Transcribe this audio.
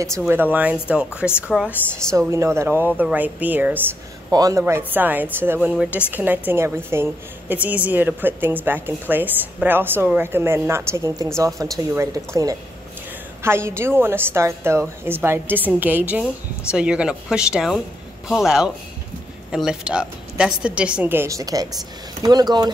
To where the lines don't crisscross, so we know that all the right beers are on the right side, so that when we're disconnecting everything, it's easier to put things back in place. But I also recommend not taking things off until you're ready to clean it. How you do want to start though is by disengaging. So you're going to push down, pull out, and lift up. That's to disengage the kegs. You want to go